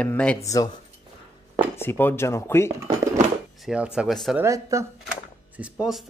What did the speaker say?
E mezzo. Si poggiano qui, si alza questa levetta, si sposta.